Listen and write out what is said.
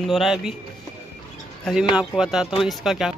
हो रहा है अभी। अभी मैं आपको बताता हूँ इसका क्या।